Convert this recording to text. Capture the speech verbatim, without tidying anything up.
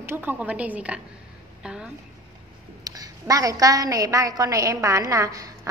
Chút không có vấn đề gì cả. Đó. Ba cái con này, ba cái con này em bán là.